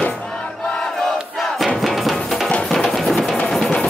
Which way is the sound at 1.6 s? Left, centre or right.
Centre.